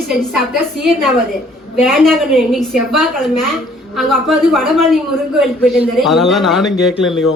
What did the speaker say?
செஞ்சு சாப்பிட்டா சீரணாவது வேண்டாங்கன்னு. இன்னைக்கு செவ்வாய்க்கிழமை, அவங்க அப்பா வந்து வடபழனி முருகன் கோயிலுக்கு போயிட்டு இருந்தாரு. அதனாலதான் நானும் கேட்கல இன்னைக்கு.